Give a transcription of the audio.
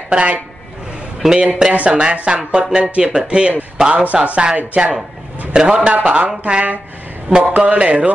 ប្រាជ្ញមានព្រះសម្មាសម្ពុទ្ធនឹងជាប្រធាន ព្រះអង្គសរសើរអញ្ចឹង រហូតដល់ព្រះអង្គថា បុគ្គលដែលរស់